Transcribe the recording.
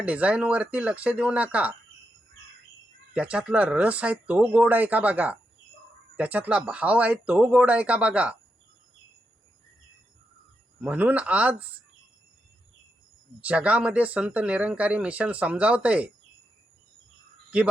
डिझाईनवरती लक्ष देऊ नका. त्याच्यातला रस आहे तो गोड आहे का बघा, त्याच्यातला भाव आहे तो गोड आहे का बघा. म्हणून आज जगामध्ये संत निरंकारी मिशन समजावते की.